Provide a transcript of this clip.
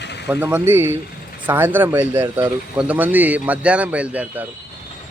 కొంతమంది సాయంత్రం బయలుదేరుతారు, కొంతమంది మధ్యాహ్నం బయలుదేరుతారు.